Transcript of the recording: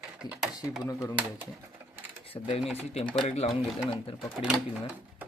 ती अशी पूर्ण करून घ्यायची. सध्या मी अशी टेम्पररी लावून घेतो, नंतर पकडीने पिलणार.